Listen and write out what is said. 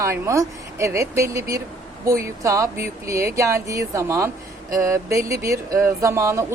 Mı? Evet, belli bir boyuta, büyüklüğe geldiği zaman, belli bir zamana.